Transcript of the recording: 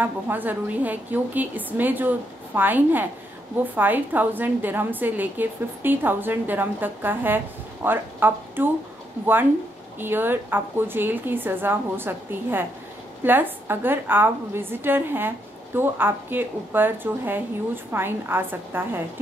बहुत ज़रूरी है, क्योंकि इसमें जो फ़ाइन है वो 5000 दिरहम से लेके 50,000 दिरहम तक का है और up to 1 year आपको जेल की सज़ा हो सकती है। प्लस अगर आप विजिटर हैं तो आपके ऊपर जो है ह्यूज फाइन आ सकता है।